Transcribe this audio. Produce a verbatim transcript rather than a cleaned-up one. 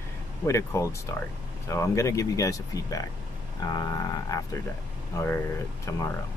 with a cold start. So I'm gonna give you guys a feedback uh, after that or tomorrow.